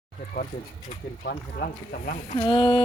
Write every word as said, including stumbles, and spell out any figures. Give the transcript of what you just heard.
เฮ็ดก้อนเป็นเฮ็ดเป็นก้อนเฮ็ดลังเป็นตำลัง เออ